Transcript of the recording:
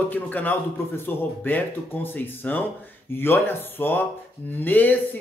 Aqui no canal do professor Roberto Conceição e olha só, nesse